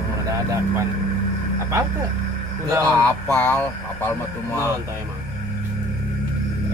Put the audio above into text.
Ada pan. Apal teu? Ya apal, apal mah tuh mah. Naon tah emang?